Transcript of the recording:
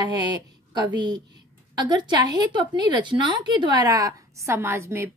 है। कवि अगर चाहे तो अपनी रचनाओं के द्वारा समाज में।